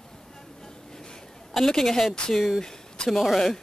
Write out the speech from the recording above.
And looking ahead to tomorrow,